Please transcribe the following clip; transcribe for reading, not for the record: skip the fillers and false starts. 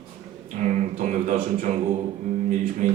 To my w dalszym ciągu mieliśmy.